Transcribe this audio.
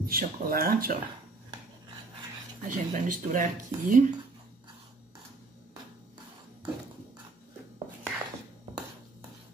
De chocolate, ó. A gente vai misturar aqui.